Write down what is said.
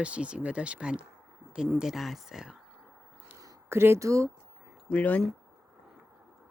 8시, 지금 8시 반 됐는데 나왔어요. 그래도 물론.